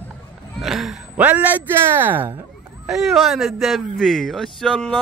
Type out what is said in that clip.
ولا جا. أيوه أنا الدبي ما شاء الله.